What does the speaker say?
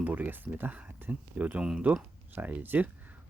모르겠습니다. 하여튼 요 정도 사이즈.